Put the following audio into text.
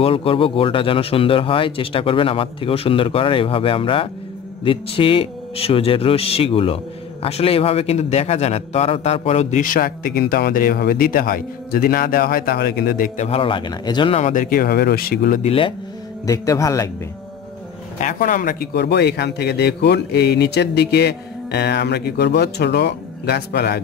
গোল করব, গোলটা যেন সুন্দর হয়, চেষ্টা করবেন আমার থেকেও সুন্দর করার। এভাবে আমরা দিচ্ছি সূর্যের রশ্মিগুলো। আসলে এভাবে কিন্তু দেখা যায় না, তারপরেও দৃশ্য আঁকতে কিন্তু আমাদের এভাবে দিতে হয়। যদি না দেওয়া হয় তাহলে কিন্তু দেখতে ভালো লাগে না, এজন্য আমাদেরকে এভাবে রশ্মিগুলো দিলে দেখতে ভালো লাগবে। এখন আমরা কি করব, এখান থেকে দেখুন এই নিচের দিকে আমরা কি করব, ছোট গাছপালা।